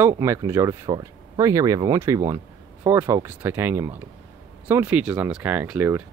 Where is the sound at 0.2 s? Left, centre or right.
Centre.